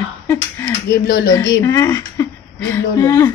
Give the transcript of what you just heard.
Give Lolo, give. Give Lolo.